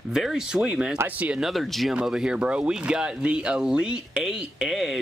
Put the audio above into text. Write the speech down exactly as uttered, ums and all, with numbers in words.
Very sweet, man. I see another gem over here, bro. We got the Elite eight Edge.